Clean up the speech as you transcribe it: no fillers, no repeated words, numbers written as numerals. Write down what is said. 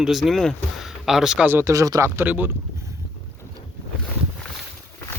Зніму, а розказувати вже в тракторі буду.